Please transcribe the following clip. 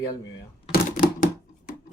Gelmiyor ya.